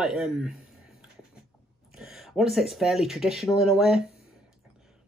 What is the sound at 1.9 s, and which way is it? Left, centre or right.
Speech, centre.